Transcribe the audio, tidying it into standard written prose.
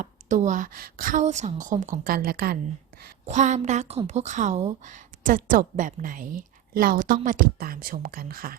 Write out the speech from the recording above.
ตัวเข้าสังคมของกันและกัน ความรักของพวกเขาจะจบแบบไหน เราต้องมาติดตามชมกันค่ะ